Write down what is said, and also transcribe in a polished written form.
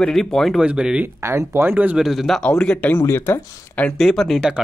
ಬರೀರಿ, point wise ಬರೀರಿ. And point wise ಬರೆಯೋದ್ರಿಂದ ಅವರಿಗೆ ಟೈಮ್ ಉಳಿಯುತ್ತೆ ಆ್ಯಂಡ್ ಪೇಪರ್ ನೀಟಾಗಿ.